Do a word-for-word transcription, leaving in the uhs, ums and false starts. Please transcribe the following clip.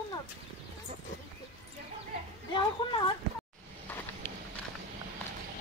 दे खनना हर।